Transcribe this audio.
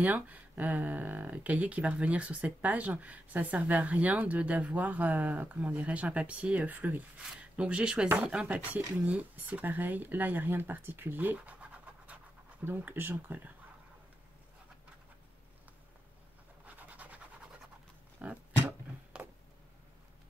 Rien, cahier qui va revenir sur cette page, ça ne servait à rien d'avoir, comment dirais-je, un papier fleuri. Donc j'ai choisi un papier uni, c'est pareil, là il n'y a rien de particulier, donc j'en colle. Hop.